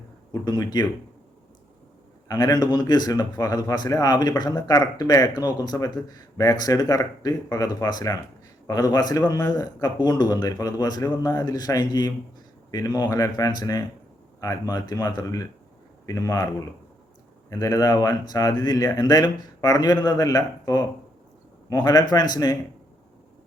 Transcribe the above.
പുട്ടും കുറ്റിയാവും. അങ്ങനെ 2-3 കേസുകളുണ്ട്. ഫഹദ് ഫാസിൽ ആവില്ല. പക്ഷെ കറക്റ്റ് ബാക്ക് നോക്കുന്ന സമയത്ത് back side correct Fahad ഫാസിലാണ്. Fahad Fazil വന്ന് കപ്പ് കൊണ്ടുപോകും എന്തായാലും. ഫഹദ് ഫാസിൽ വന്നാൽ അതിൽ ഷൈൻ ചെയ്യും. പിന്നെ മോഹൻലാൽ ഫാൻസിന് ആത്മഹത്യ മാത്രമേ പിന്നെ മാറുകയുള്ളൂ. എന്തായാലും അതാവാൻ സാധ്യതയില്ല. എന്തായാലും പറഞ്ഞു വരുന്നത് അതല്ല. ഇപ്പോൾ മോഹൻലാൽ ഫാൻസിന്